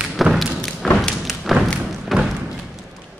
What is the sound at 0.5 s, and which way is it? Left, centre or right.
Thump, centre.